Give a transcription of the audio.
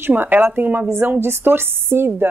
Ela tem uma visão distorcida.